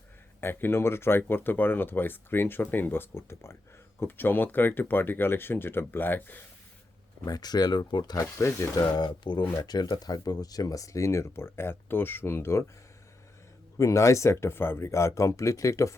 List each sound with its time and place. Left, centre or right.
0.4 s speech: left
7.3 s speech: left
8.1 s speech: left
8.9 s speech: left
9.6 s speech: left
13.7 s speech: left